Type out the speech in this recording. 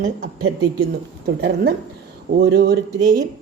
അഭ്യർത്ഥിക്കുന്നു. തുടർന്ന് ഓരോരുത്തരെയും.